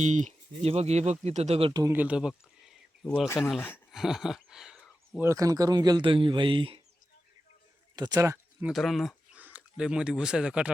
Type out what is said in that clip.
हे बघ, हे बघ, इथं दगड ठेवून गेलतो बघ वळखणाला. वळखण करून गेलतो मी भाई. तर चला मित्रांनो, लय मध्ये घुसायचा कटाळा.